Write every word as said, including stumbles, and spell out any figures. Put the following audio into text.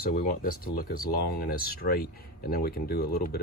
So we want this to look as long and as straight, and then we can do a little bit